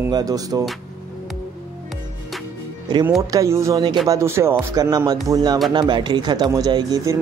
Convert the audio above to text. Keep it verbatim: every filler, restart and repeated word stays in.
दोस्तों। रिमोट का यूज़ होने के बाद उसे ऑफ़ करना मत भूलना, वरना बैटरी ख़त्म हो जाएगी। फिर।